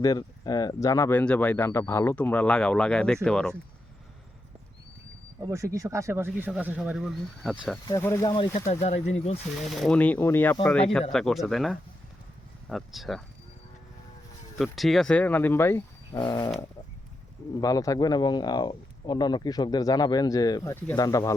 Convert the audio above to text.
জানাবেন যে ভাই ধানটা ভালো, তোমরা লাগাও, লাগায় দেখতে পারো। অবশ্যই কৃষক আশেপাশে কৃষক আছে সবারই বলবো। আচ্ছা। তারপরে যে আমার এই ক্ষেত্রে যারা যিনি বলছে উনি আপনার এই ক্ষেতটা করছে, তাই না? আচ্ছা, তো ঠিক আছে নাদিম ভাই, ভালো থাকবেন এবং অন্যান্য কৃষকদের জানাবেন যে ধানটা ভালো।